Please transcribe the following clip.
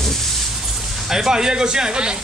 哎，肉鱼个啥？阁两。